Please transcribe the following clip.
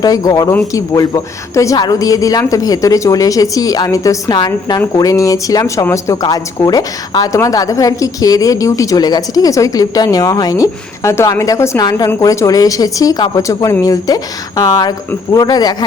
গরম কি বলবো। তো ঝাড়ু দিয়ে দিলাম, তো ভেতরে চলে এসেছি। আমি তো স্নান টান করে নিয়েছিলাম সমস্ত কাজ করে। আর তোমার দাদাভাই আর কি খেয়ে দিয়ে ডিউটি চলে গেছে, ঠিক আছে, ওই ক্লিপটা নেওয়া হয়নি। তো আমি দেখো স্নান টান করে চলে এসেছি কাপড় চোপড় মিলতে, আর পুরোটা দেখা।